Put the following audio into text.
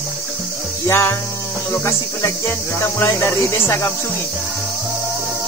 Yang lokasi pendakian kita mulai dari Desa Gamsungi.